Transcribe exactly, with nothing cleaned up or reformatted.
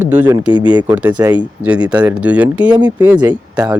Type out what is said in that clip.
দুজনকেই বিয়ে করতে চাই। যদি তাদের দুজনকেই আমি পেয়ে যাই, তাহলে।